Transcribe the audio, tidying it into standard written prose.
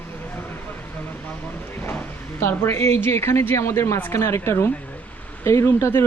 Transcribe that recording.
তারপরে এই যে এখানে যে আমাদের মাঝখানে আরেকটা রুম, এই রুমটাতে।